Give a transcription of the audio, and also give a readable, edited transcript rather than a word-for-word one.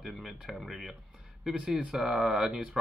In midterm review. BBC's news.